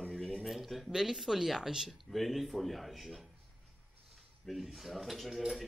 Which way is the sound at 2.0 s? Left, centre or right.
Centre.